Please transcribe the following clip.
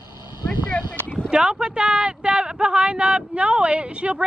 My stirrups are too short. Don't put that behind the, no, she'll break.